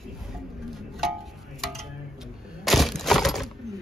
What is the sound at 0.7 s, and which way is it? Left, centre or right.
Music, centre.